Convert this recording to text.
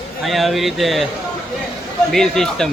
અહીંયા આવી રીતે બિલ સિસ્ટમ.